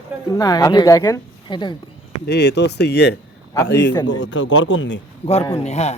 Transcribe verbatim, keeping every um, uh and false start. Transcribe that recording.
না, আপনি দেখেন। এটা এ তো হচ্ছে ইয়ে গরকন্নি। গরকুন্নি, হ্যাঁ।